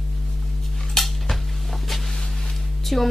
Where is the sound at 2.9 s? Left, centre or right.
Centre.